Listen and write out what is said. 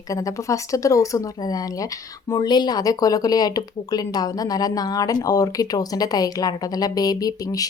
അപ്പോൾ ഫസ്റ്റത്തെ റോസ് എന്ന് പറഞ്ഞാൽ മുള്ളില്ലാതെ കൊല കൊലയായിട്ട് പൂക്കളുണ്ടാവുന്ന നല്ല നാടൻ ഓർക്കിഡ് റോസിന്റെ തൈകളാണ് കേട്ടോ. നല്ല ബേബി പിങ്ക്.